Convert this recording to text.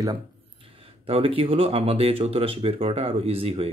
নিলাম। তাহলে কি হলো, আমাদের চৌথ রাশি বের করাটা আরও ইজি হয়ে।